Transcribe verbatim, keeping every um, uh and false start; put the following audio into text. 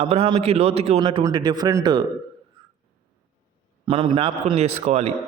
అబ్రహాముకి లోతుకి ఉన్నటువంటి డిఫరెంట్ మనం జ్ఞాపకం చేసుకోవాలి.